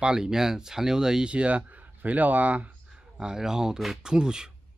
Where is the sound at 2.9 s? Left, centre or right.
Centre.